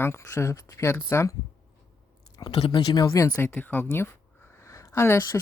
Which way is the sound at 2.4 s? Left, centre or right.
Left.